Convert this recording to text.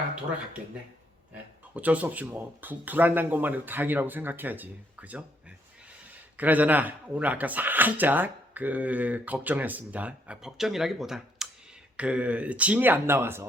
돌아갔겠네. 예. 어쩔 수 없이 뭐 불 안 난 것만 해도 다행이라고 생각해야지. 그죠? 예. 그나저나 오늘 아까 살짝 걱정했습니다. 아, 걱정이라기보다 짐이 안 나와서.